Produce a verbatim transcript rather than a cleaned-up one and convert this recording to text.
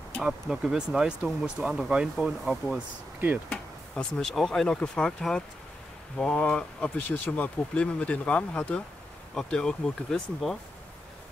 Ab einer gewissen Leistung musst du andere reinbauen, aber es geht. Was mich auch einer gefragt hat, war, ob ich jetzt schon mal Probleme mit dem Rahmen hatte, ob der irgendwo gerissen war.